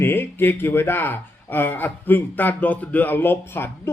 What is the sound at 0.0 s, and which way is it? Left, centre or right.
Speech, left.